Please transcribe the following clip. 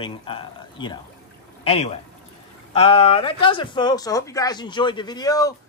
You know. Anyway, that does it, folks. I hope you guys enjoyed the video.